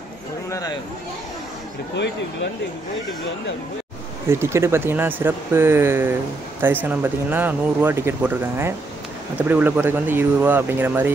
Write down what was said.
ஒரு மணி நேரம் ஆயிரும். இப்படி போயிட்டு இப்படி வந்து, இப்படி போயிட்டு இப்படி வந்து, அப்படி போய். இது டிக்கெட்டு பார்த்தீங்கன்னா சிறப்பு தரிசனம் பார்த்தீங்கன்னா 100 ரூவா டிக்கெட் போட்டிருக்காங்க. மற்றபடி உள்ளே போகிறதுக்கு வந்து 20 ரூபா அப்படிங்கிற மாதிரி.